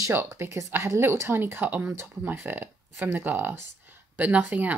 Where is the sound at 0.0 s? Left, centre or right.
Right.